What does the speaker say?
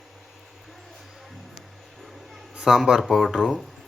Sambar powder.